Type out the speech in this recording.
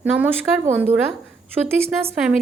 নমস্কার বন্ধুরা, সুতৃষ্ণাস ফ্যামিলি।